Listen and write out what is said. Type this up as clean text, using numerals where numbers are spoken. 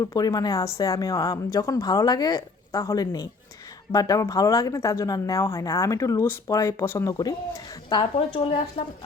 পরিমাণে আছে। আমি যখন ভালো লাগে তাহলে নেই, বাট আমার ভালো লাগে না তার জন্য আর নেওয়া হয় না। আমি একটু লুজ পরাই পছন্দ করি। তারপরে চলে আসলাম।